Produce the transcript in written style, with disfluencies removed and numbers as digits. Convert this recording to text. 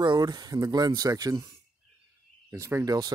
Road in the Glen section in Springdale,